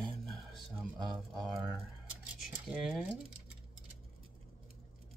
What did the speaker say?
And some of our chicken.